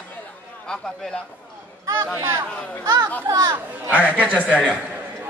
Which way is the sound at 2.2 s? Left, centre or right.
Right.